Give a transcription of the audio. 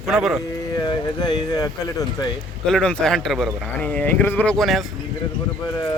कुणाबरोबर? ह्याचा कलेडोनचा आहे. कलेडोनचा हंटर बरोबर. आणि इंग्रज बरोबर कोण आहे आज? इंग्रज बरोबर.